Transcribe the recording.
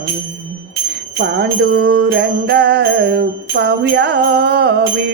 पांडुरंग पाहूया.